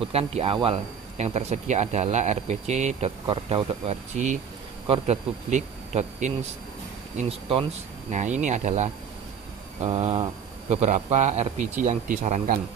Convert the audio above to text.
Sebutkan di awal, yang tersedia adalah rpc.coredao.org, core.public.instance. Nah, ini adalah beberapa RPG yang disarankan.